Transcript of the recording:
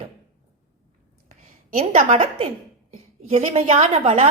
இந்த மடத்தின் எளிமையான